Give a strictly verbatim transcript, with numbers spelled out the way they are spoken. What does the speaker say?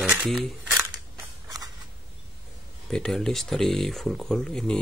Lagi pedalis dari full gold ini.